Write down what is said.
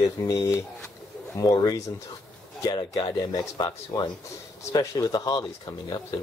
Give me more reason to get a goddamn Xbox One, especially with the holidays coming up. So.